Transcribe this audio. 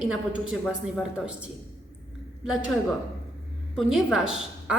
I na poczucie własnej wartości. Dlaczego? Ponieważ